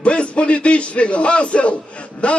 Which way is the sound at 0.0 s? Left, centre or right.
Left.